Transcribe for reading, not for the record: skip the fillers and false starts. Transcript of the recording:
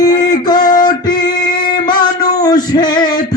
কোটি মানুষে।